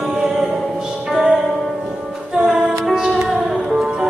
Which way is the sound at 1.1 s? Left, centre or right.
Centre.